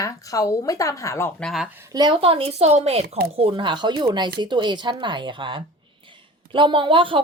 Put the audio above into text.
เขาไม่ตามหาหรอกนะคะ แล้วตอนนี้soulmate ของคุณค่ะ เขาอยู่ใน situation ไหนอะคะ เรามองว่าเขา